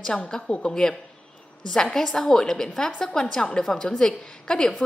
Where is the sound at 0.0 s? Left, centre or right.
Centre.